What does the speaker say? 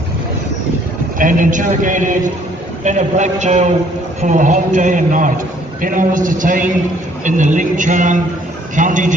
And interrogated in a black jail for a whole day and night. Then I was detained in the Lingchang County.